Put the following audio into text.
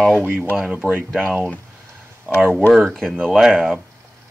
How we want to break down our work in the lab.